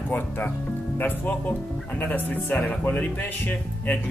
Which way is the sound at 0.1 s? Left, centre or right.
Left.